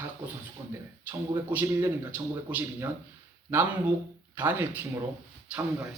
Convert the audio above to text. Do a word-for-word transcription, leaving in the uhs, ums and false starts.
학구 선수권 대회 천구백구십일 년인가 천구백구십이 년 남북 단일팀으로 참가했습니다.